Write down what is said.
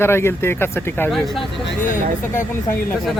करायला गेले ते कशासाठी काय वेगळं? ते तसं काय कोणी सांगितलं नाही.